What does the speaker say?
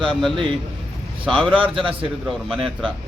ನಲ್ಲಿ ಸಾವಿರಾರು ಜನ ಸೇರಿದ್ರು ಅವ್ರ ಮನೆ ಹತ್ರ.